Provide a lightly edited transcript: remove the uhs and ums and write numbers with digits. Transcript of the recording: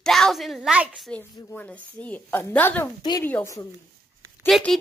50,000 likes if you want to see another video from me. 50.